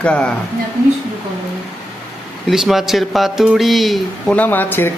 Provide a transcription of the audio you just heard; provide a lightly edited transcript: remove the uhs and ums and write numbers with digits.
না, তুমি শুরু করো। ইলিশ মাছের পাতুরি, পোনা মাছের।